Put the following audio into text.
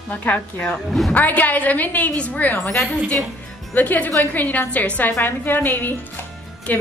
Look how cute. All right, guys, I'm in Navy's room. I got this dude. The kids are going crazy downstairs, so I finally found Navy. Give